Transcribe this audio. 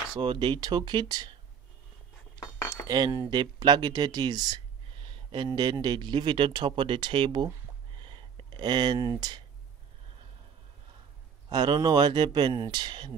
So they took it and they plug it at ease, and then they leave it on top of the table, and I don't know what happened.